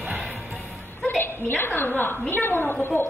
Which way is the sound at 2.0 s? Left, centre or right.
Left.